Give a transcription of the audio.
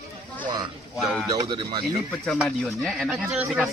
Wah, jauh-jauh dari Madiun. Ini pecel Madiunnya enaknya dikasih.